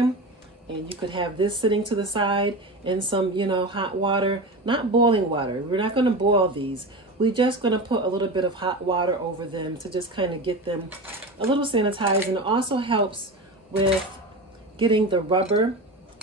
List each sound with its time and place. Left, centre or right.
0.8 s speech: centre
14.8 s speech: centre